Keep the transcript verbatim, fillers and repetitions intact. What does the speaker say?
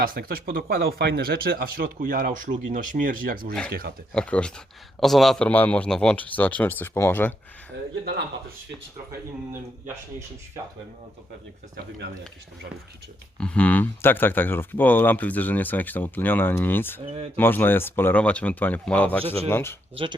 Jasne, ktoś podokładał fajne rzeczy, a w środku jarał szlugi, no śmierdzi jak z murzyńskiej chaty. O kurde. Ozonator mamy, można włączyć, zobaczymy, czy coś pomoże. E, Jedna lampa też świeci trochę innym, jaśniejszym światłem, no to pewnie kwestia wymiany jakiejś tam żarówki czy... Mhm. Tak, tak, tak, żarówki, bo lampy widzę, że nie są jakieś tam utlenione ani nic. E, to Można je spolerować, ewentualnie pomalować z rzeczy, zewnątrz. Z rzeczy,